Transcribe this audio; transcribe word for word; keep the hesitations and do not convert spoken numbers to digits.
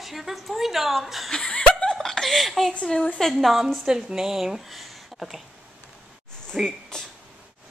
Favorite boy nom. I accidentally said nom instead of name. Okay. Feet.